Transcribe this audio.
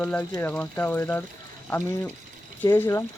লাগছে এরকম একটা ওয়েদার আমি চেয়েছিলাম।